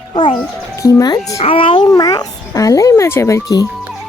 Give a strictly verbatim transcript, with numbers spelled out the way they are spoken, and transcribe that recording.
ওই। কি মাছ? আলাই মাছ। আলাই মাছ আবার কি?